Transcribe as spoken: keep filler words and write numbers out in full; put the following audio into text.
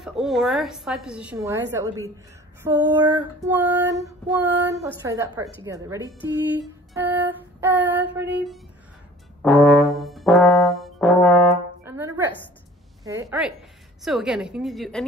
Or slide position wise, that would be four, one, one. Let's try that part together. Ready? D, F, F, ready? And then a rest. Okay, all right. So again, if you need to do any